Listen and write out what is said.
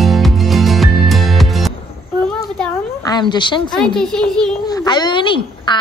मम्मा बताओ ना। I am Jashan Singh. I नहीं।